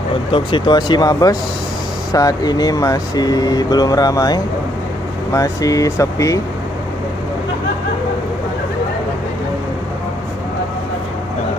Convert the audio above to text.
Untuk situasi Mabes saat ini masih belum ramai, masih sepi. Nah,